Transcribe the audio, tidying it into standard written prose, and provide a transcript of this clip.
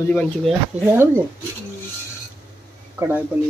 सब्जी बन चुके हैं। इसमें सब्जी कढ़ाई पनीर।